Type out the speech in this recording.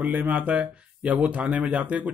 में आता है या वो थाने में जाते हैं, कुछ।